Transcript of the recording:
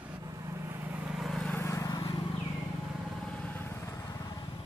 (no speech)